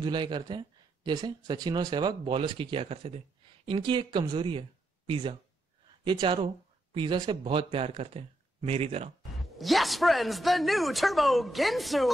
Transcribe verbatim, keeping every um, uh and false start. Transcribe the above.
धुलाई करते हैं जैसे सचिन और सहवाग बॉलर्स की किया करते थे। इनकी एक कमजोरी है, पिज़्ज़ा। ये चारों पिज़्ज़ा से बहुत प्यार करते हैं, मेरी तरह। Yes, friends, the new Turbo Ginsu.